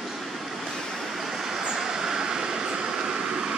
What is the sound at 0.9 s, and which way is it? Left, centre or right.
Vehicle, centre.